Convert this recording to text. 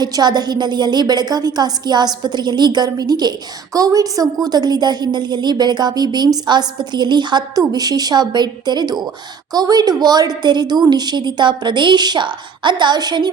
ಹೆಚ್ಚಾದ ಹಿನ್ನೆಲೆಯಲ್ಲಿ ಬೆಳಗಾವಿ ಖಾಸಗಿ ಆಸ್ಪತ್ರೆಯಲ್ಲಿ ಗರ್ಭಿಣಿಗೆ ಕೋವಿಡ್ ಸೋಂಕು ತಗುಲಿದ ಹಿನ್ನೆಲೆಯಲ್ಲಿ ಬೆಳಗಾವಿ ಬಿಮ್ಸ್ ಆಸ್ಪತ್ರೆಯಲ್ಲಿ 10 ವಿಶೇಷ ಬೆಡ್ ತೆರೆದು ಕೋವಿಡ್ ವಾರ್ಡ್ ತೆರೆದು ನಿಷೇಧಿತ ಪ್ರದೇಶ ಅಂತ.